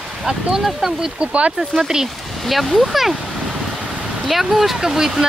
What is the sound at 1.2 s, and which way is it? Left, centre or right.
Speech, right.